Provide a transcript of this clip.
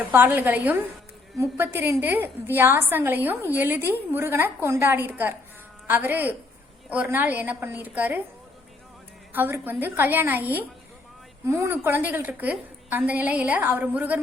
பாடல்களையும் 32 வியாசங்களையும் எழுதி முருகனை கொண்டாடி இருக்கார். அவரு ஒரு நாள் என்ன பண்ணியிருக்காரு, அவருக்கு வந்து கல்யாணம் ஆகி 3 குழந்தைகள் இருக்கு. அந்த நிலையில அவர் முருகர்